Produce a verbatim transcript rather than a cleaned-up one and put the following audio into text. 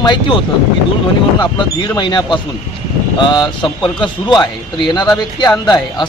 माहिती होतं की दूरध्वनीवरून आपलं दीड महिन्यापासून संपर्क सुरू आहे, तर येणारा व्यक्ती अंध आहे.